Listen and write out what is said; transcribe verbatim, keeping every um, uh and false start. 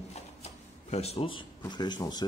Pastels, professional set.